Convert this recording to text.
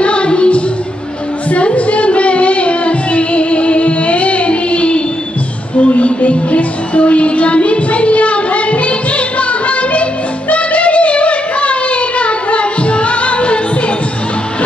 नहीं संग मैं अकेली, कोई देखे तो ये जाने भैया भरने के बहाने पगड़ी उठाए राधा श्याम से।